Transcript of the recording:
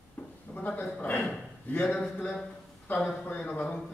No bo taka jest prawda. Jeden sklep stawia swoje warunki.